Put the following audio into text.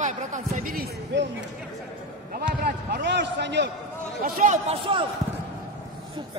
Давай, братан, соберись. Гол. Давай, брат, хорош, Санек. Пошел, пошел. Сука.